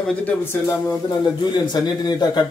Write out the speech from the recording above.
Vegetables எல்லாமே வந்து நல்ல ஜூலியன்ஸாக நீட்டாக கட்.